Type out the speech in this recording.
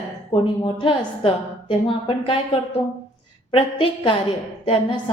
कोणी मोठं असतं तेव्हा आपण काय करतो? प्रत्येक कार्य त्यांना.